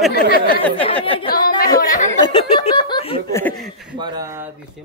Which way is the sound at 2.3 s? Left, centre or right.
Centre.